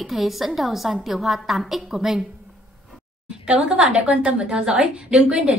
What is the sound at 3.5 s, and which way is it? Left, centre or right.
A woman's voice, centre.